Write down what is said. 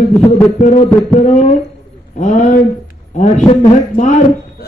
दूसरे को देखते रहो, देखते रहो। एंड एक्शन महक मार।